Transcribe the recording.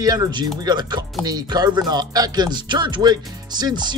Energy. We got a Cockney, Carvana, Ekans, Turtwig, Since.